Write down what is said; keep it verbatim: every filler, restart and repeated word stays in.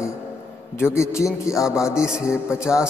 जो कि चीन की आबादी से पचास।